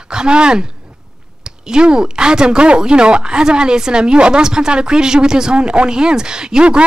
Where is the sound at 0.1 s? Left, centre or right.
Right.